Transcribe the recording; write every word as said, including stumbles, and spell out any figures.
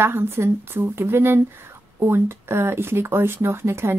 Sachen sind zu gewinnen. Und äh, ich lege euch noch eine kleine